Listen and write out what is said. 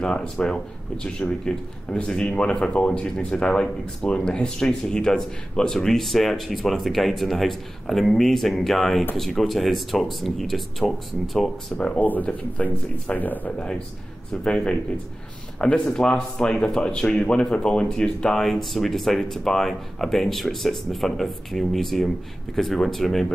That as well, which is really good. And this is Ian, one of our volunteers, and he said, I like exploring the history, so he does lots of research. He's one of the guides in the house. An amazing guy, because you go to his talks and he just talks and talks about all the different things that he's found out about the house. So very, very good. And this is last slide I thought I'd show you. One of our volunteers died, so we decided to buy a bench which sits in the front of Kinneil Museum because we want to remember.